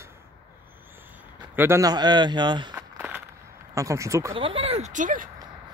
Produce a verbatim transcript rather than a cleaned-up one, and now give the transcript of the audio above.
Ja, dann nach, äh, ja. Dann kommt schon zurück. Warte, warte, warte, zurück.